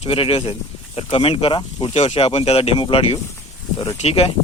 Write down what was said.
Variety असेल तर comment करा. पुढच्या वर्षी आपण त्याचा डेमो प्लॉट घेऊ. तर ठीक आहे.